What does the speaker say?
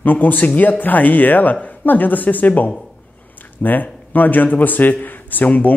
não conseguir atrair ela, não adianta você ser bom, né? Não adianta você ser um bom